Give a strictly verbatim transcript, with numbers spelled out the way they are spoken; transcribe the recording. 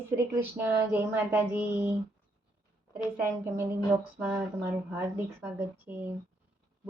શ્રી કૃષ્ણ, જય માતાજી. રેસા એન્ડ ફેમિલી બ્લોગ્સમાં તમારું હાર્દિક સ્વાગત છે.